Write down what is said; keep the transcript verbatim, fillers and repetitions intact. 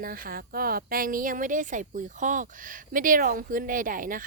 นะคะ ก็แปลงนี้ยังไม่ได้ใส่ปุ๋ยคอก ไม่ได้รองพื้นใด ๆนะคะ